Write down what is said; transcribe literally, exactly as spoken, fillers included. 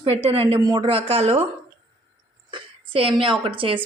పెట్టానండి మూడు రకాలు. సేమియా ఒకటి చేసి.